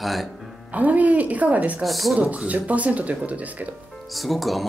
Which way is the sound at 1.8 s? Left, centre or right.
Centre.